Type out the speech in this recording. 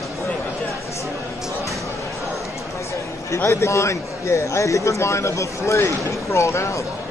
Keep in mind of a flea. He crawled out.